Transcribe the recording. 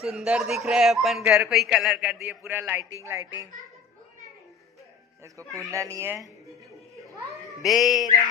सुंदर दिख रहा है, अपन घर को ही कलर कर दिए पूरा, लाइटिंग लाइटिंग। इसको खूनना नहीं है।